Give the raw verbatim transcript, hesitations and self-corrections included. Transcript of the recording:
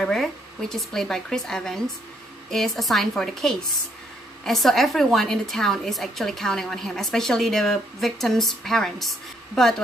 Which is played by Chris Evans, is assigned for the case. And so everyone in the town is actually counting on him, especially the victim's parents. But